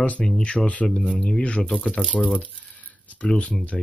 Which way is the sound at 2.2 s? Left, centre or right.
Left.